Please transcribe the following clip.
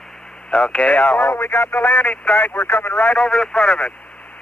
Okay, hey, Cornell, we got the landing site. We're coming right over the front of it.